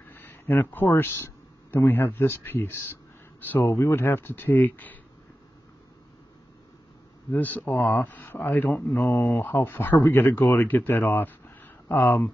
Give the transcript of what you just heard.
And of course, then we have this piece. So we would have to take this off. I don't know how far we got to go to get that off.